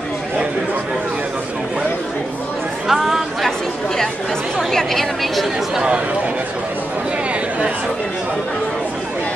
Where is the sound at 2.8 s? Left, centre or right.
Centre.